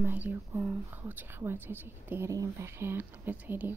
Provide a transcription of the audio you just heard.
عليكم خوتي خواتاتي، دايرين بخير؟ لاباس عليكم؟